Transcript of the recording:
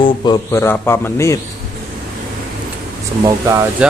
Beberapa menit. Semoga aja.